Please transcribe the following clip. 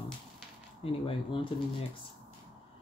Anyway, on to the next.